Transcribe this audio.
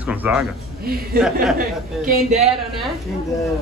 Gonzaga. Quem dera, né? Quem dera.